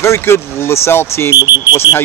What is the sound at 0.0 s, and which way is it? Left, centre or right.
Speech, left.